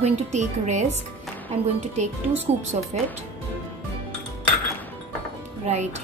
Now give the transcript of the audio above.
I'm going to take risk. I'm going to take 2 scoops of it right.